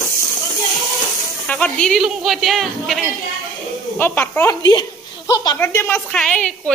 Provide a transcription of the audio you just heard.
শাকত দি দিলোঁ আকৌ এতিয়া কেনেকৈ? অঁ, পাতত দিয়া, অঁ, পাতত দিয়া মাছ খাই।